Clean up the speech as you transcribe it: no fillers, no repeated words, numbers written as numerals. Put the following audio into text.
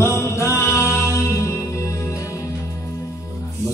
Tayo.